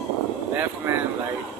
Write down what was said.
Left में right.